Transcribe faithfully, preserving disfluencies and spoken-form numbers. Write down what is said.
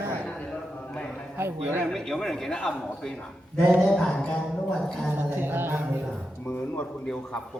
有人没有没有人给他按摩推拿？ ได้ได้ผ่านการนวดการอะไรมาบ้างหรือเปล่า มือนวดคนเดียวขับ。